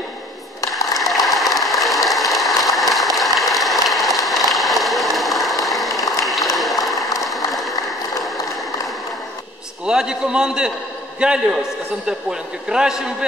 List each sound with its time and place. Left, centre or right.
0.9 s applause: centre
5.7 s a sound: centre
7.2 s applause: centre
9.8 s a man's voice: centre